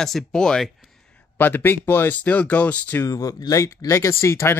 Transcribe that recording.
Massive Boy, but the big boy still goes to Legacy Titan.